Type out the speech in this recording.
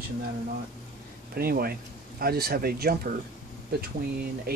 That or not. But anyway, I just have a jumper between a